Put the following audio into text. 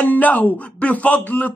أنه بفضل.